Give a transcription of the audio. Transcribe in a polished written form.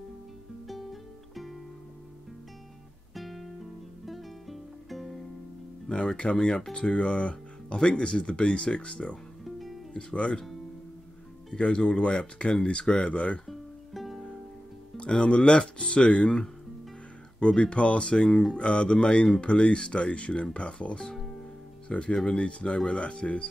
Now we're coming up to, I think this is the B6 still, this road. It goes all the way up to Kennedy Square though. And on the left soon, we'll be passing the main police station in Paphos. So if you ever need to know where that is.